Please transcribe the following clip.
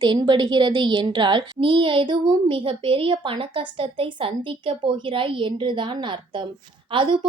தென்படுகிறது என்றால் நீ எதுவும் மிக பெரிய பண கஷ்டத்தை சந்திக்கப் போகிறாய் என்றுதான் அர்த்தம்.